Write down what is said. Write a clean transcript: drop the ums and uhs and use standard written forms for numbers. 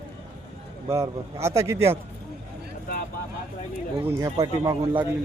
बर बर. आता किती आहात? बघून घ्या, पाठी मागून लागलेली.